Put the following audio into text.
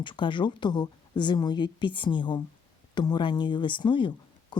Жовтого зимують під снігом, тому ранньою весною,